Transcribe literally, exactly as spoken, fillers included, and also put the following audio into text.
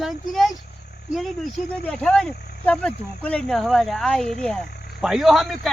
શાંતિ રાખ. એની ડોશી તો બેઠા હોય ને તો આપણે ધોકો લઈને હવાના આ એરિયા. ભાઈઓ હમી.